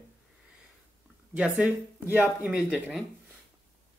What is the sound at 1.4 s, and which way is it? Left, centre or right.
Speech, centre.